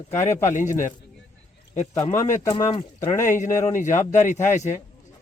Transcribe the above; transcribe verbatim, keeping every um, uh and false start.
કાર્યપાલ ઇજનેર, એ તમામે તમામ ત્રણેય ઇજનેરોની જવાબદારી થાય છે.